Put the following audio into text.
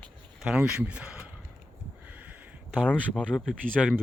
다랑쉬입니다. 다랑쉬 바로 옆에 비자림도.